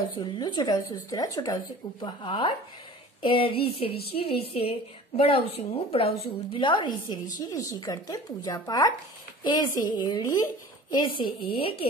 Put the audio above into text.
से उल्लू, छोटा से उस्तरा, छोटा से उपहार, री से ऋषि, री से बड़ा से ऊँट, बड़ा से ऊँट बिलाव, री से ऋषि, ऋषि करते पूजा पाठ। ए से एड़ी, ए से एक।